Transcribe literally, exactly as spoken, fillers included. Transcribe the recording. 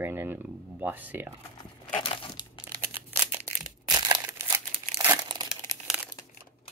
Brandon Wasia.